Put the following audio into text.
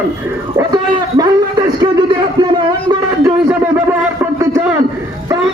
অতএব বাংলাদেশকে যদি আপনারা অঙ্গরাজ্য হিসাবে ব্যবহার করতে চান, তাহলে।